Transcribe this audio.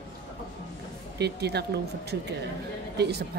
Dit die dak lung for tugga. Dit is a.